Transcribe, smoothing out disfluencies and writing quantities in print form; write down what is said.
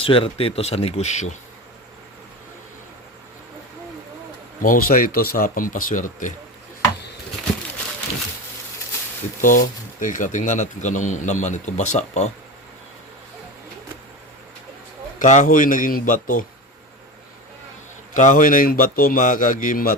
Swerte ito sa negosyo. Mahusay ito sa pampaswerte. Ito, teka, tingnan natin kung anong laman ito. Basa pa, oh. Kahoy naging bato. Kahoy naging bato, mga kagimat.